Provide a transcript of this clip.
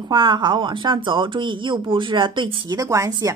花二毫往上走，注意右部是对齐的关系。